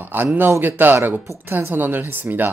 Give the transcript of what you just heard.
안 나오겠다라고 폭탄 선언을 했습니다.